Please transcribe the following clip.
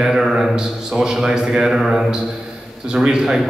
Together and socialise together, and there's a real tight